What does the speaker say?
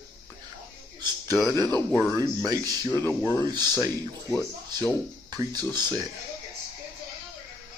Study the word. Make sure the word say what your preacher said.